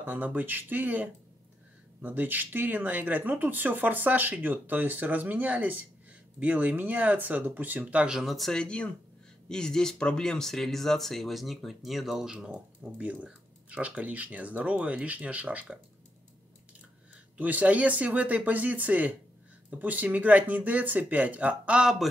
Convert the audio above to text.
На b4, на d4 наиграть. Ну, тут все форсаж идет, то есть разменялись, белые меняются, допустим, также на c1. И здесь проблем с реализацией возникнуть не должно у белых. Шашка лишняя, здоровая лишняя шашка. То есть, а если в этой позиции, допустим, играть не dc5, а.